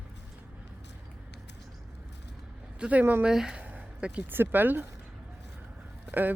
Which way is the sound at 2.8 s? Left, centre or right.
Right.